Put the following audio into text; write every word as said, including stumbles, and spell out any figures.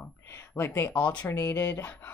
Like they alternated.